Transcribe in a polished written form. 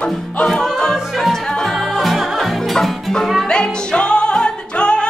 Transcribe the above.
All over town. Make sure that you're